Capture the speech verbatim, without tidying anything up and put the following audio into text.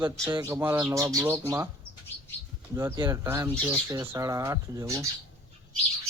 સ્વાગત છે એક અમારા નવા બ્લોગમાં. જો અત્યારે ટાઈમ થયો છે સાડા આઠ જેવું.